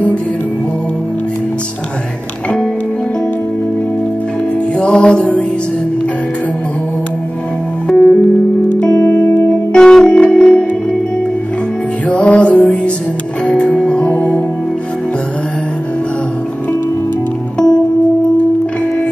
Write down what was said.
Get warm inside. And you're the reason I come home. And you're the reason I come home, my love.